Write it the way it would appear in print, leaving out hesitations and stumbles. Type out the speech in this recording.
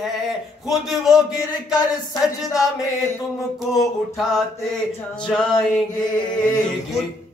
है, खुद वो गिर कर सजदा में तुमको उठाते जाएंगे।